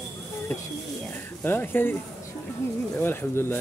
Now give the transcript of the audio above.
شوية. ها كاين والحمد لله.